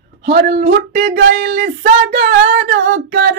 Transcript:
हर लूट गइल सगारो कर।